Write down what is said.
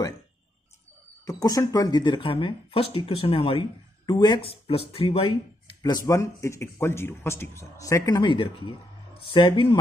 12। तो क्वेश्चन 12 दे रखा है हमें। फर्स्ट इक्वेशन है हमारी 2x + 3y + 1 is equal 0, first equation. Second हमें इधर रखी है 7।